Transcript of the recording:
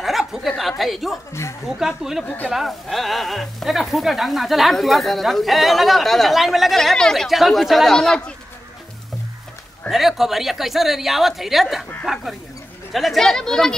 अरे फूके का था ये जो। फूका तू ही ना फूकेला। हां। एका फूके ढंग ना चल हट तू आ। ए लगा पीछे लाइन में लगा है बोल चल। चल पीछे लाइन में लग। अरे खबरिया कैसे रे रियावत है रे ता। का करिए? चले चले।